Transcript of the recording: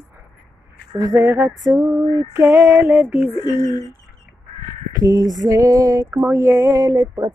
ורצוי כלב גזעי, כי זה כמו ילד פרטי.